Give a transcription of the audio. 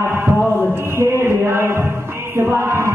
Paul Gabriel.